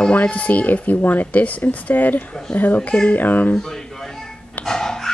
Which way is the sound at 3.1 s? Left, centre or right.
Left.